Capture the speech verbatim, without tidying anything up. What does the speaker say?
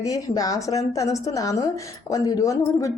ಬ್ಯಾಸರ ಅಂತ ಅನ್ನಿಸ್ತು. ನಾನು ಒಂದು ವಿಡಿಯೋ ನೋಡಿಬಿಟ್ಟು.